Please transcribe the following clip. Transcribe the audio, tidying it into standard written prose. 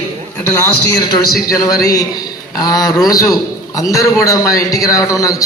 అంటే last year 26 జనవరి రోజు అందరూ కూడా మా ఇంటికి రావడం నాకు.